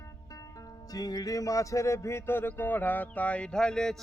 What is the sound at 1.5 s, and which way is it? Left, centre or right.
Music, left.